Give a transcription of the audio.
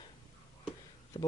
The